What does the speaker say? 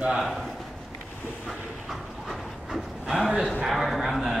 Mine were just powering around the